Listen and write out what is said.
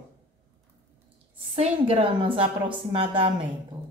100 gramas aproximadamente.